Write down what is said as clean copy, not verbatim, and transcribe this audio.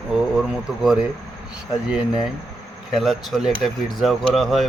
ও ওর মতো করে সাজিয়ে নেয়। খেলার ছলে একটা পিৎজাও করা হয়।